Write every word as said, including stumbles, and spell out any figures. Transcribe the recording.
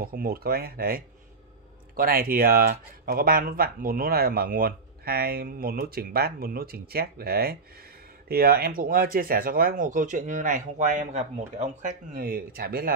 Một không một các bác nhé. Đấy. Con này thì uh, nó có ba nút vặn, một nút là mở nguồn, hai một nút chỉnh bass, một nút chỉnh treble. Đấy. Thì uh, em cũng uh, chia sẻ cho các bác một câu chuyện như này. Hôm qua em gặp một cái ông khách người chả biết là.